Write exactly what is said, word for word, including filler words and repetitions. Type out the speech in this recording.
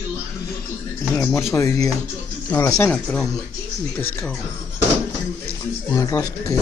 Es el almuerzo de hoy día. No, la cena, perdón. Un pescado. Un arroz que